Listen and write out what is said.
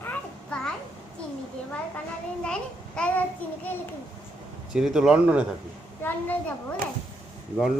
ভাই চিনি যে এবার কানাডিয়ান যায়নি, তাই এবার চিনিকে লিখে দিচ্ছি। চিনি তো লন্ডনে থাকে। লন্ডনে যাবো বুঝলেন? লন্ডন।